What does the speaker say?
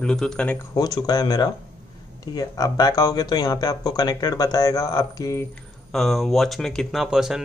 Bluetooth connect हो चुका है मेरा, ठीक है। आप बैक आओगे तो यहाँ पे आपको कनेक्टेड बताएगा, आपकी वॉच में कितना परसेंट।